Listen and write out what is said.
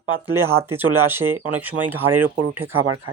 পাতলে হাতে চলে আসে, অনেক সময় ঘাড়ের ওপর উঠে খাবার খায়।